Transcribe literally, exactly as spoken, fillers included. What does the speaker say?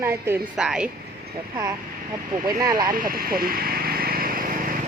นายตื่นสาย เดี๋ยวพามาปลูกไว้หน้าร้านค่ะทุกคน